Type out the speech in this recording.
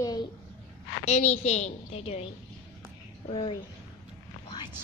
Anything they're doing. Really. Watch.